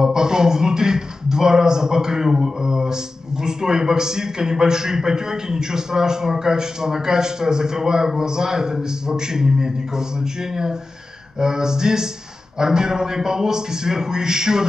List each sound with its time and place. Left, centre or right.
0.0 s a man's voice: right